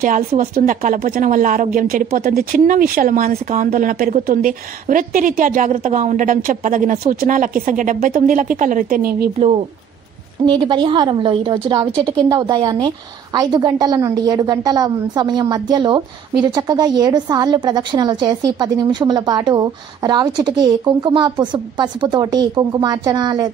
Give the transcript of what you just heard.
చేయాల్సి వస్తుంది. అకాల భోజనం వల్ల ఆరోగ్యం చెడిపోతుంది. చిన్న విషయాలు మానసిక ఆందోళన పెరుగుతుంది. వృత్తిరీత్యా జాగ్రత్తగా ఉండడం చెప్పదగిన సూచన. లక్కీ సంఖ్య 79, లక్కీ కలర్ అయితే నేవీ బ్లూ. నేటి పరిహారంలో ఈరోజు రావి చెట్టు కింద ఉదయాన్నే 5 గంటల నుండి 7 గంటల సమయం మధ్యలో మీరు చక్కగా 7 సార్లు ప్రదక్షిణలు చేసి 10 నిమిషముల పాటు రావి చెట్టుకి కుంకుమ పసుపుతోటి కుంకుమార్చన.